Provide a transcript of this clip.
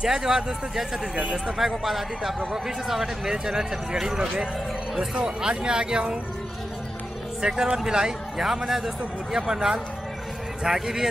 जय जोहार दोस्तों, जय छत्तीसगढ़। दोस्तों मैं गोपाल आदित्य, आप लोगों का फिर से स्वागत है मेरे चैनल छत्तीसगढ़ी ब्लॉग में। दोस्तों आज मैं आ गया हूँ सेक्टर 1 भिलाई। यहाँ बना है दोस्तों भूतिया पंडाल, झांकी भी है।